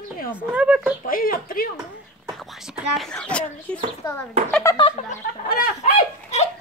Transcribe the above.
Şuna bakın. Bayağı yaptırıyor mu? Bak bak şimdi. Gerçekten da olabilir.